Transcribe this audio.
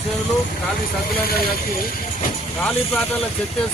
ఖాళీ సభ్యులందరూ కలిసి ఖాళీ ప్లాట్ల చెత్త.